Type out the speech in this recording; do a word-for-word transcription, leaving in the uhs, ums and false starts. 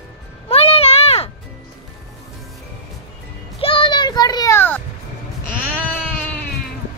बोलो ना, क्यों उधर कर रहे हो?